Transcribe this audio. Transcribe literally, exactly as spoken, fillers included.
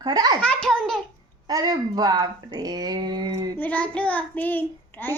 खरंच? हा, ठेवून दे. अरे बापरे. मी रात्री बिन.